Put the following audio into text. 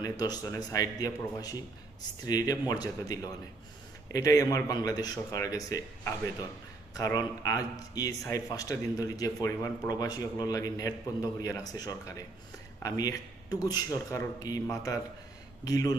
10 জনে সাইড দিয়া প্রবাসী স্ত্রীরে মর্যাদা দিল অনে। এটাই আমার বাংলাদেশ সরকারের কাছে আবেদন। কারণ আজ এই 4-5টা দিন ধরে যে পরিমাণ প্রবাসী হকলর লাগি নেট বন্ধ করিয়া রাখছে সরকারে, আমি একটুকু সরকারের কি মাথার গিলু।